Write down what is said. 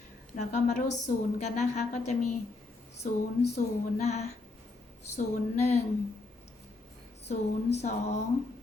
แล้วก็มารูดศูนย์กันนะคะ ก็จะมี 0 0 นะคะ 0 1 0 2